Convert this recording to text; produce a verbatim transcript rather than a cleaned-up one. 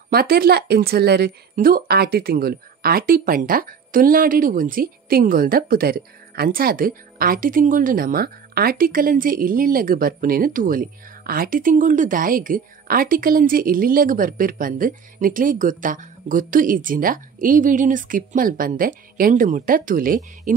ಮತೆರ್ಲ ಎಂಚೊಲ್ಲರು ಇಂದು ಆಟಿ ತಿಂಗೊಲು. ಆಟಿ ಪಂಡ ತುಲ್ನಾಡಿಡು ಒಂಜಿ ತಿಂಗೊಲ್ದ ಪುದರ್. ಅಂಚಾದ್ ಆಟಿ ತಿಂಗೊಲ್ಡು ನಮ ಆಟಿ ಕಲಂಜೆ ಇಲ್ಲಿಲ್ಲಗ್ ಬರ್ಪುನೇನು ತೂವೊಲಿ. ಆಟಿ ತಿಂಗೊಲ್ಡು ದಾಯೆಗ್ ಆಟಿ ಕಲಂಜೆ ಇಲ್ಲಿಲ್ಲಗ್ ಬರ್ಪೇರ್ ಪಂದ್ ನಿಕ್ಲೆಗ್ ಗೊತ್ತಾ? ಗೊತ್ತು ಇಜ್ಜಿಂಡ ಈ ವಿಡಿಯೋನು ಸ್ಕಿಪ್ ಮಲ್ಪಂದೆ ಎಂಡ್ ಮುಟ್ಟ ತೂಲೆ.